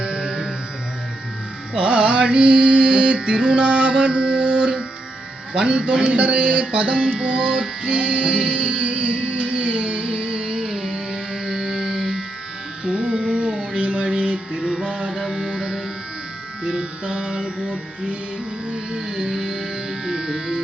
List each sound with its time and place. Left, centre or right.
0.0 s music: right
1.7 s music: right
2.2 s speech: right
2.5 s mantra: right
5.5 s speech: right
6.7 s music: right
7.2 s speech: right
7.9 s music: right
10.4 s music: right
13.1 s music: right
15.1 s music: centre
15.5 s music: right
17.4 s music: right
18.9 s music: right